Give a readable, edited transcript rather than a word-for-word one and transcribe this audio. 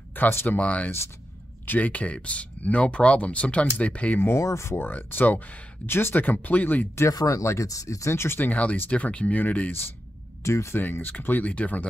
Customized JCapes, no problem. Sometimes they pay more for it. So just a completely different, like it's interesting how these different communities do things completely different.